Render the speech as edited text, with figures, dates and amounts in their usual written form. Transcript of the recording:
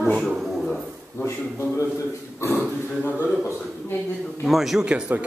Buvo. Buvę. Nu, aš bendrai taip tiksliai negaliu pasakyti. Mažiukės tokios.